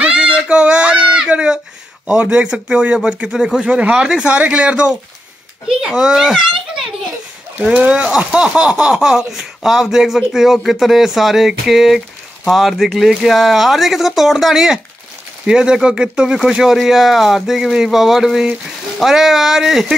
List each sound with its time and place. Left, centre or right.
0.0 s a sound: centre
2.0 s speech: centre
7.7 s speech: right; by 20.0 s centre